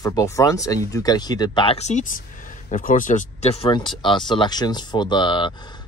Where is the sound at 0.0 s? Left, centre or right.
Centre.